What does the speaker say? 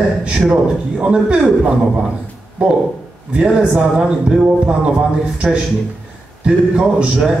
Środki, one były planowane, bo wiele zadań było planowanych wcześniej, tylko że